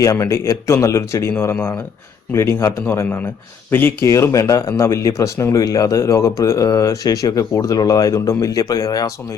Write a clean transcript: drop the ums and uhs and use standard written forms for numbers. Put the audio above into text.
ചെയ്യാൻ വേണ്ടി ഏറ്റവും നല്ലൊരു ചെടി എന്ന് പറയുന്നതാണ് ബ്ലീഡിങ് ഹാർട്ട് എന്ന് പറയുന്നതാണ്. വലിയ കെയറും വേണ്ട, എന്നാൽ വലിയ പ്രശ്നങ്ങളും ഇല്ലാതെ ശേഷിയൊക്കെ കൂടുതലുള്ളതായതുകൊണ്ടും വലിയ പ്രയാസമൊന്നും.